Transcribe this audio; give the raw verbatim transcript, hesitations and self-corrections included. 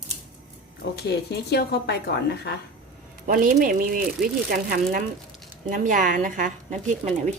โอเค ทีนี้เคี่ยวเข้าไปก่อนนะคะ วันนี้เมย์มีวิธีการทำน้ำ น้ำยานะคะ น้ำพริกมันเนี่ยวิ